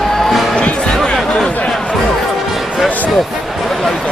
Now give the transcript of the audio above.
Stuff.